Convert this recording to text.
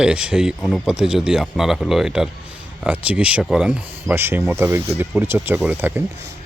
সেই অনুপাতে যদি আপনারা হলো এটার চিকিৎসা করান বা সেই মোতাবেক যদি পরিচর্যা করে থাকেন,